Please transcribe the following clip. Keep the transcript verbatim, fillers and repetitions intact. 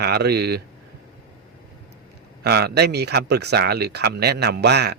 ารือ ได้มีคำปรึกษาหรือคำแนะนำว่า